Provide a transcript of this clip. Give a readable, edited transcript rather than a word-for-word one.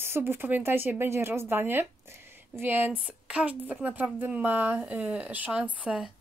Subów, pamiętajcie, będzie rozdanie, więc każdy tak naprawdę ma szansę.